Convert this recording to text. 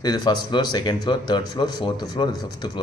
இது first floor, second floor, third floor, fourth floor, இது fifth floor.